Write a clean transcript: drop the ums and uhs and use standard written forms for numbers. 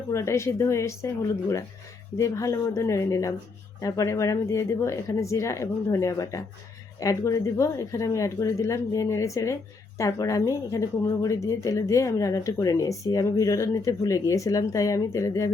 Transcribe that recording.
পুরোটাই সিদ্ধ হয়ে এসেছে। হলুদ গুঁড়া দিয়ে ভালো মতো নেড়ে নিলাম। তারপরে এবার আমি দিয়ে দিব এখানে জিরা এবং ধনিয়া বাটা অ্যাড করে দিব। এখানে আমি অ্যাড করে দিলাম, দিয়ে নেড়ে চেড়ে তারপর আমি এখানে কুমড়ো বড়ি দিয়ে তেলে দিয়ে আমি রান্নাটা করে নিয়েছি। আমি ভিডিওটা নিতে ভুলে গিয়েছিলাম, তাই আমি তেলে দেওয়া।